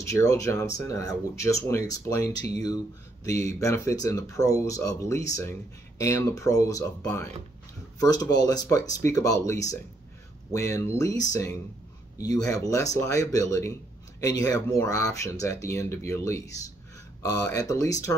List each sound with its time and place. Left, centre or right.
0.1 s speech: centre
3.3 s speech: centre
12.2 s speech: centre